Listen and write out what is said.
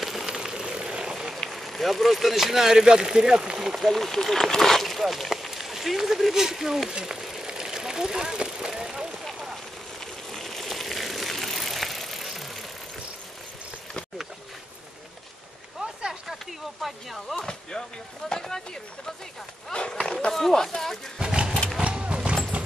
Я просто начинаю, ребята, теряться через количество таких кадров. А что за приборчик научный? О, Саш, как ты его поднял. О, фотографируй, ты посмотри как. Вот так.